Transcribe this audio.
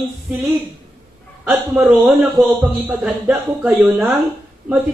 Silid. At pumaroon ako upang ipaghanda ko kayo ng.